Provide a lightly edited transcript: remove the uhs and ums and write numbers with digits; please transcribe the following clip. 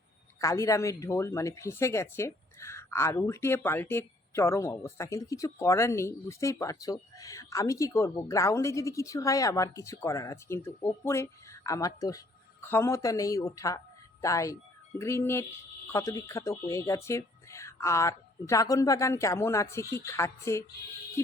কালিরামের ঢোল মানে ফেসে গেছে আর উল্টে পাল্টে চরম অবস্থা, কিন্তু কিছু করার নেই, বুঝতেই পারছো। আমি কি করব, গ্রাউন্ডে যদি কিছু হয় আমার কিছু করার আছে, কিন্তু ওপরে আমার তো ক্ষমতা নেই ওঠা। তাই গ্রিন নেট ক্ষতবিক্ষত হয়ে গেছে। আর ড্রাগন বাগান কেমন আছে, কি খাচ্ছে কি।